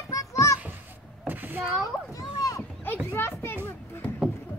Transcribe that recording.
No. Do it. It's rusted with.